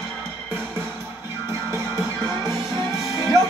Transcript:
Yo.